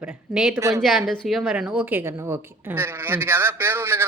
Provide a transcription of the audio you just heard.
நேற்று கொஞ்சம் அந்த சுயம்வரணும். ஓகே கண்ணு, ஓகே. சரிங்க. நேற்றுக்கு அதான் பேரூர்ல.